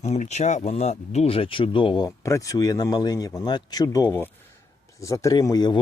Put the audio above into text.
Мульча, вона дуже чудово працює на малині, вона чудово затримує.